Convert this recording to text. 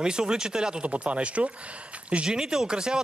Ми се увличате лятото по това нещо. Жените украсяват.